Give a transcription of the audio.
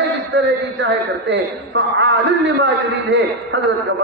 जिस तरह जी चाहे करते हैं। फ़आलुल लिमा युरीद है। हज़रत का।